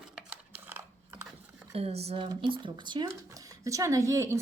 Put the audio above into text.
З інструкцією. Звичайно, є.